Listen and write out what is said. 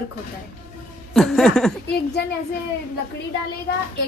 होता है, समझा? एक जन ऐसे लकड़ी डालेगा, एक।